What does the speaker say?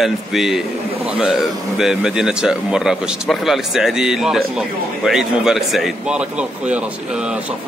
بمدينة مراكش. تبارك الله عليك سي عادل، بارك الله. وعيد مبارك سعيد. بارك الله فيك خويا راسي. صافي.